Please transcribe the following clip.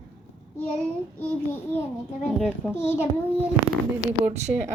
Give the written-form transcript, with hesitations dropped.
ELEVEN 11। দেখো। TWELV। দিদি পড়ছে।